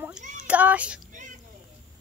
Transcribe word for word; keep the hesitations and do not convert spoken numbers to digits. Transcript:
Oh my gosh.